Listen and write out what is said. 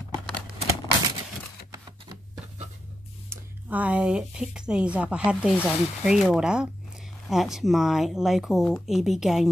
I picked these up. I had these on pre-order at my local EBGames